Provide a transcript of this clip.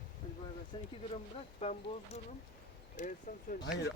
Hadi bay bay. Sen 2 gram bırak, ben bozdururum. Sen söyle. Hayır.